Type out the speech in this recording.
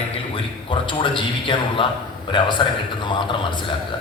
ഒരു കുറച്ചുകൂടെ ജീവിക്കാനുള്ള ഒരവസരം കിട്ടുന്ന മാത്രം മനസ്സിലാക്കുക.